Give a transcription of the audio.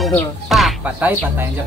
Papatay, patay.